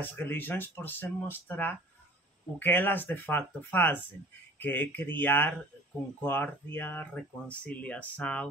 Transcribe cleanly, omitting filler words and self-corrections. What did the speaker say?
As religiões, por se mostrar o que elas de facto fazem, que é criar concórdia, reconciliação.